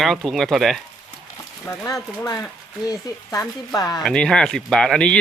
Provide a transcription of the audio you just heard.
เอาถุงละเท่าไหร่ บักหน้าถุงละ20 30 บาท อันนี้50 บาท อันนี้